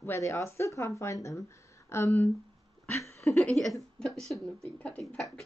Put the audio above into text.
Where they are. Still can't find them. Yes, I shouldn't have been cutting that.